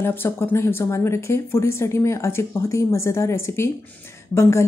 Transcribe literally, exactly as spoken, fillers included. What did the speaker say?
आप सबको अपना हिफ्ज़ अमान में रखे। फूड स्टडी में आज एक बहुत ही मज़ेदार रेसिपी बंगाली।